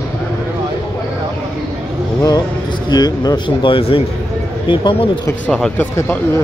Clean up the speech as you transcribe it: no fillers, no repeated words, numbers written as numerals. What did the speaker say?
هنا tout ce qui est merchandising، كاين pas mal de trucs صراحة. الكاسكيطه.